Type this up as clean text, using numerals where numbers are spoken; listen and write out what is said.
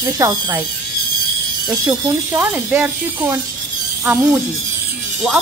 Special tray. تشوفون شلون ال bur شو يكون عمودي.